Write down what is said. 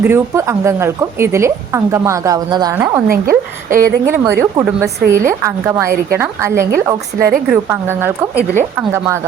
Group അംഗങ്ങൾക്കും ഇതിൽ അംഗമാകാവുന്നതാണ്. ഒന്നെങ്കിൽ ഏതെങ്കിലും ഒരു കുടുംബശ്രീയിൽ അംഗമായിരിക്കണം, അല്ലെങ്കിൽ ഓക്സിലറി ഗ്രൂപ്പ് അംഗങ്ങൾക്കും ഇതിൽ അംഗമാകാം.